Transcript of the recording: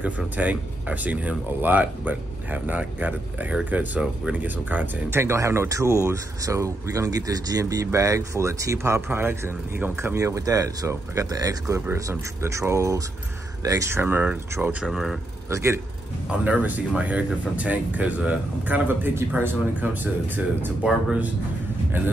From Tank. I've seen him a lot, but have not got a haircut, so we're gonna get some content. Tank don't have no tools, so we're gonna get this G&B bag full of T-Pop products, and he gonna cut me up with that. So I got the X Clipper, the Trolls, the X Trimmer, the Troll Trimmer. Let's get it. I'm nervous to get my haircut from Tank because I'm kind of a picky person when it comes to barbers, and this